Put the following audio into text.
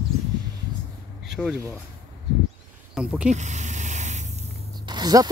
Show de bola. Um pouquinho. Já.